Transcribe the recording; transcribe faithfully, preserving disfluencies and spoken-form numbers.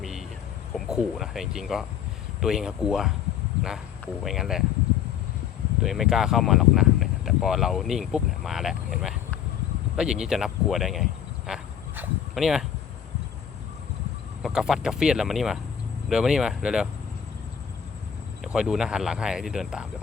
มีผมขู่นะแต่จริงๆก็ ตัวเองก็กลัว นะขู่ไปงั้นแหละ ตัวเองไม่กล้าเข้ามาหรอกนะเนี่ยแต่พอเรานิ่งปุ๊บเนี่ยมาแล้วเห็นไหม แล้วอย่างนี้จะนับกลัวได้ไงอ่ะ มานี่มา มากระฟัดกระเฟียดแล้วมานี่มาเดินมานี่มาเร็วๆ เดี๋ยวคอยดูนะหันหลังให้ที่เดินตามเดี๋ยว